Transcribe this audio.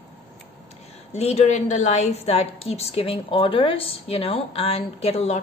Leader in the life that keeps giving orders, you know, and get a lot